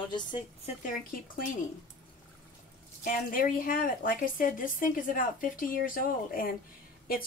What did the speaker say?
It'll just sit there and keep cleaning. And there you have it. Like I said, this sink is about 50 years old, and it's